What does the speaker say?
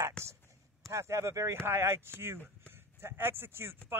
Have to have a very high IQ to execute.